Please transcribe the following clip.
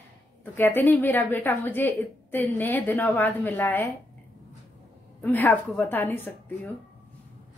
तो कहते नहीं, मेरा बेटा मुझे इतने दिनों बाद मिला है, तो मैं आपको बता नहीं सकती हूँ।